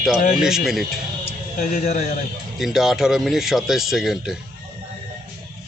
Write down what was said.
19 minute. এই যে যারা যারাই। 3টা 18 মিনিট 27 সেকেন্ডে।